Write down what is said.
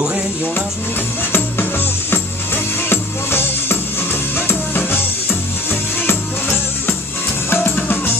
Au rayon d'un jour.